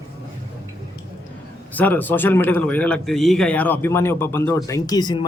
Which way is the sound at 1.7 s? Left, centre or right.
Centre.